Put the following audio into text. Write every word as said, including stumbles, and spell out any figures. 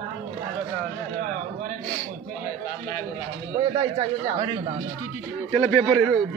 त्यसलाई पेपरहरू।